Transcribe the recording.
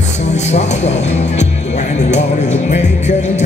Some trouble when the water you make it.